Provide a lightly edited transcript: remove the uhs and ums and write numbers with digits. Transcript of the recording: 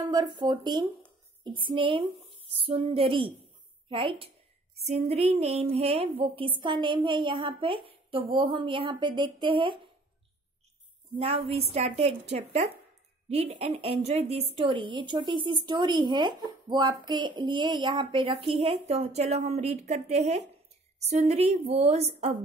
Number 14, its name Sundari, right? Sundari name है, वो किसका नेम है यहाँ पे, तो वो हम यहाँ पे देखते हैं। Now we started chapter. Read and enjoy this story. ये छोटी सी स्टोरी है, वो आपके लिए यहाँ पे रखी है, तो चलो हम रीड करते हैं। Sundari was a